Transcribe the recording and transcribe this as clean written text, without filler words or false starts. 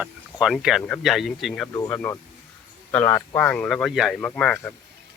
ขอนแก่นครับใหญ่จริง ๆ ครับดูครับนน ตลาดกว้างแล้วก็ใหญ่มากๆครับ